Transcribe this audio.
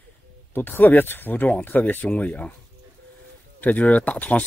都特别粗壮，特别雄伟啊。这就是大唐。